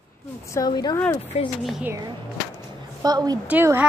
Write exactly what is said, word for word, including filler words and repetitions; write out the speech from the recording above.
So we don't have a frisbee here, but we do have.